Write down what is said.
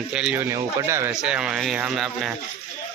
થેલીઓ ને એવું કઢાવે છે. એમાં એની સામે આપણે.